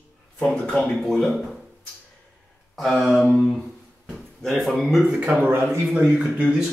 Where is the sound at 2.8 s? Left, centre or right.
Centre.